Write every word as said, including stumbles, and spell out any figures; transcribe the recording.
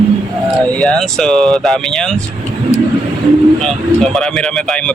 Ayan, so dami niyan. So marami-rami tayong.